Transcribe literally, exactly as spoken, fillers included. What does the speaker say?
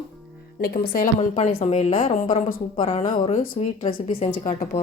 இன்றைக்கி நம்ம சேலம் மண்பானை சமையலில் ரொம்ப ரொம்ப சூப்பரான ஒரு ஸ்வீட் ரெசிபி செஞ்சு காட்ட போகிறோம்.